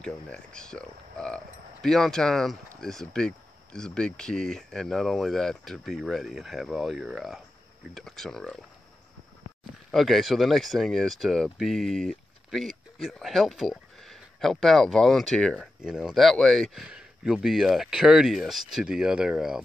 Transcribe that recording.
Go next. So be on time is a big key, and not only that, to be ready and have all your ducks in a row. Okay, so the next thing is to be helpful, help out, volunteer. You know, that way you'll be courteous to the other